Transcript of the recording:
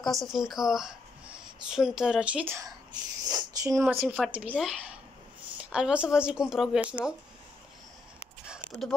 Acasă, fiindcă sunt răcit și nu mă simt foarte bine. Aș vrea să vă zic un progres nou. După